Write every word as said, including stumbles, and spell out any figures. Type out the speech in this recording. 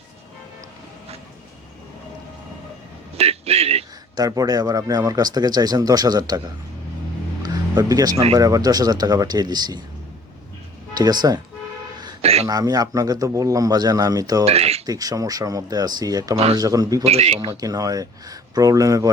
জি জি জি। তারপরে আবার আপনি আমার কাছ থেকে চাইছেন দশ হাজার টাকা, ওই বিকাশ নাম্বারে আবার দশ হাজার টাকা পাঠিয়ে দিছি, ঠিক আছে? এখন আমি আপনাকে তো বললাম বাজান, আমি তো আর্থিক সমস্যার মধ্যে আছি। একটা মানুষ যখন বিপদের সম্মুখীন হয়, প্রবলেমে পড়ে।